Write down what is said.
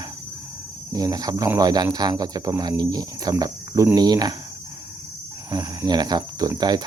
นี่นะครับร่องรอยด้านข้างก็จะประมาณนี้สำหรับรุ่นนี้นะ เนี่ยนะครับส่วนใต้